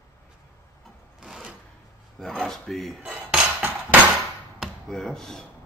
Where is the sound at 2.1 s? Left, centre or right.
Centre.